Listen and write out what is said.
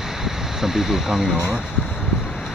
Some people hang nor.